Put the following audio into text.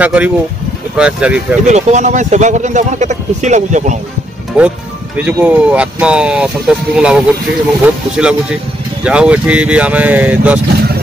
କରିବୁ, ପ୍ରୟାସ ଜାରି ରଖିବା। ଲୋକମାନଙ୍କ ପାଇଁ ସେବା କରୁଛନ୍ତି ଆପଣ, କେତେ ଖୁସି ଲାଗୁଛି ଆପଣଙ୍କୁ? ବହୁତ ନିଜକୁ ଆତ୍ମସନ୍ତୋଷ ମୁଁ ଲାଭ କରୁଛି ଏବଂ ବହୁତ ଖୁସି ଲାଗୁଛି। ଯାହା ହଉ, ଏଠି ବି ଆମେ ଜଷ୍ଟ।